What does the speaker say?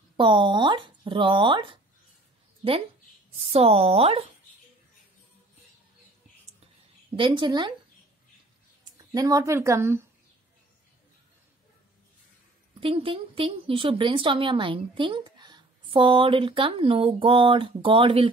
Pod, rod, then sword. Then children, then what will come? Think, think, think. You should brainstorm your mind. Think. Ford will come. No, God. God will